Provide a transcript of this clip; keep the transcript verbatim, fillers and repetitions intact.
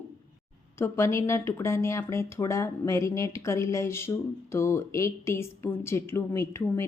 તો પનીરના ટુકડાને આપણે થોડા મેરિનેટ કરી લઈશું. તો એક ટીસ્પૂન જેટલું મીઠું.